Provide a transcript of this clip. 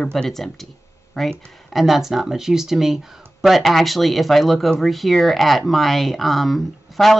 But it's empty, right? And that's not much use to me. But actually, if I look over here at my File